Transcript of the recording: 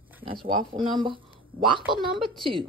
That's waffle number 2.